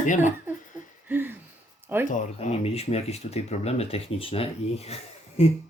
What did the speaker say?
Nie ma. Oj. Torba. Mieliśmy jakieś tutaj problemy techniczne i